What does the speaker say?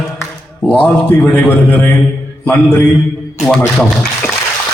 வாழ்த்தி விடைபெறுகிறேன். நன்றி, வணக்கம்.